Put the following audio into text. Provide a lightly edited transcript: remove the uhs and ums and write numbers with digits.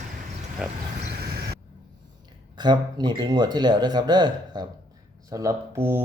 ครับ ครับนี่เป็นงวดที่แล้วนะครับเด้อครับสำหรับปู